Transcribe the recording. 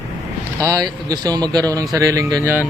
Ay, gusto mo magkaroon ng sariling ganyan.